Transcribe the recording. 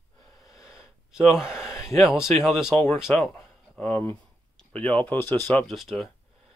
So yeah, we'll see how this all works out. But yeah, I'll post this up just to